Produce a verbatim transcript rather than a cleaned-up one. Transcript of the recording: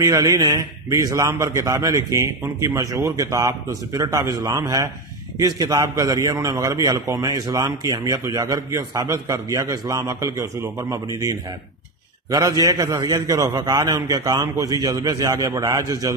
अली ने भी इस्लाम पर किताबें लिखी। उनकी मशहूर किताब the spirit of Islam है। इस किताब के जरिए उन्होंने मगरबी हलकों में इस्लाम की अहमियत उजागर की और साबित कर दिया कि इस्लाम अक्ल के उसूलों पर मबनी दीन है। गरज यह कि सर सैयद के रुफ़क़ा ने उनके काम को उसी जज्बे से आगे बढ़ाया जिस।